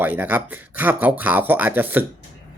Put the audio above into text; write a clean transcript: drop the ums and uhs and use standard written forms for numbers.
ๆนะครับคราบขาวๆเขาอาจจะสึก